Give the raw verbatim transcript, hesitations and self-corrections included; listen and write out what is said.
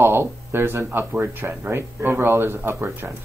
There's an upward trend, right? Yeah. Overall, there's an upward trend.